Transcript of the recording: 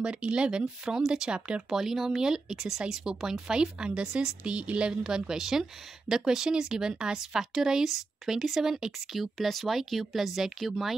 Number 11 from the chapter polynomial exercise 4.5, and this is the 11th one question. The question is given as factorize 27x cube plus y cube plus z cube.